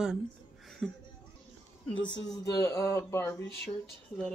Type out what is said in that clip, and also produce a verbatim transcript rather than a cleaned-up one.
This is the uh, Barbie shirt that